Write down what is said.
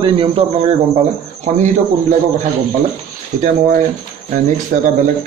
এই নিয়মটো আপোনালোকে গম পালে, সন্নিহিত কোণবিলাকৰ কথা গম পালে। এতিয়া মই নেক্সট এটা বেলেগ।